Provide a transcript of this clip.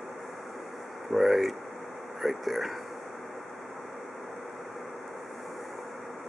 Right there.